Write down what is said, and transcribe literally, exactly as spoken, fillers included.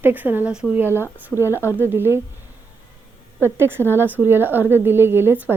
प्रत्येक सणाला सूर्याला सूर्याला अर्घ्य दिले प्रत्येक सणाला सूर्याला अर्घ्य दिले गेलेच पाहिजे.